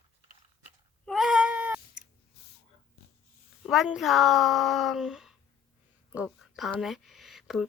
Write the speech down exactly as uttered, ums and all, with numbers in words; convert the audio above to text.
와! 완성! 이거 밤에 불.